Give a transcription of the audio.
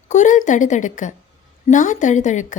குரல் தடுதடுக்க, நா தழுதழுக்க.